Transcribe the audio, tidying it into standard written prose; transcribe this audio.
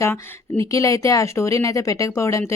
నిఖిల్ అయితే ఆ స్టోరీని అయితే పెట్టకపోవడంతో.